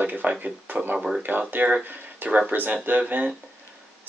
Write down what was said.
Like if I could put my work out there to represent the event.